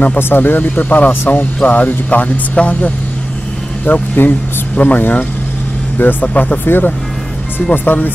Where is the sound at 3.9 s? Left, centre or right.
Left.